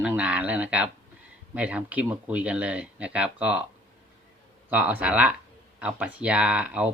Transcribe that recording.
ตั้งนานแล้วนะครับ ไม่ทำคลิปมาคุยกันเลยนะครับ ก็เอาสาระเอาปรัชญาเอา